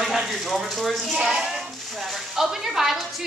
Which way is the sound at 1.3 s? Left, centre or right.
Centre.